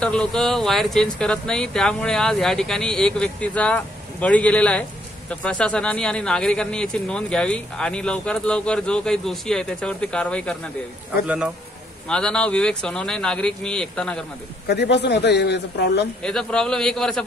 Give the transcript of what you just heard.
लोक wire change करत नाही, त्यामुळे आज या ठिकाणी एक व्यक्तीचा बळी गेलेला आहे. तर प्रशासनाने आणि नागरिकांनी याची नोंद घ्यावी आणि लवकरात लवकर जो काही दोषी आहे त्याच्यावरती कारवाई करण्यात यावी. आपलं नाव? माझं नाव विवेक सोनवणे, नागरिक, मी एकतानगरमध्ये. कधीपासून होतं याचा प्रॉब्लेम? याचा प्रॉब्लेम एक वर्ष.